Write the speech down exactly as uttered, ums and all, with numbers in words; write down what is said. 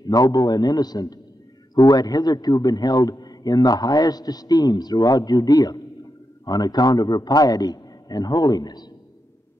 noble and innocent, who had hitherto been held in the highest esteem throughout Judea on account of her piety and holiness.